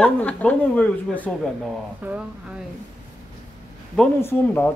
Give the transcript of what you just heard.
너는 왜 요즘에 수업에 안 나와? 저요? 아이. 너는 수업.